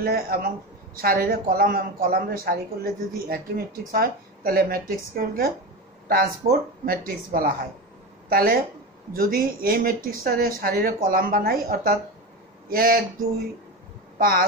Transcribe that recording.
এবং সারিরে কলাম এবং কলামরে সারি করলে যদি একই ম্যাট্রিক্স হয়, তাহলে ম্যাট্রিক্সকে ট্রান্সপোর্ট ম্যাট্রিক্স বলা হয়। তাহলে যদি এই ম্যাট্রিক্সটারে সারিরে কলাম বানাই, অর্থাৎ 1 2 5।